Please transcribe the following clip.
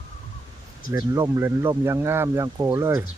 เล่นลมเล่นลมอย่างงามอย่างโกเลย